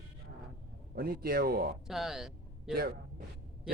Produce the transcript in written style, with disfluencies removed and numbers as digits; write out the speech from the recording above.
วันนี้เจลเหรอ ใช่ เจล